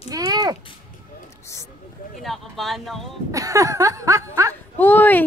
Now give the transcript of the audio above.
Kinakabahan ako. Uy!